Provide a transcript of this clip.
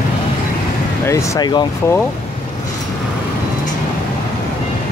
Đây Sài Gòn phố.